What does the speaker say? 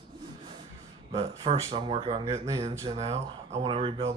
But first I'm working on getting the engine out. I want to rebuild